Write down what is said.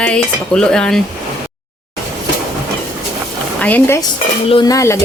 Guys, pakuluan. Ayan guys, kumulo na. Lagay.